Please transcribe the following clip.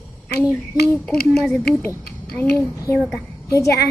आणि ही खूप मजबूत आहे. आणि हे बघा, हे जे आहे.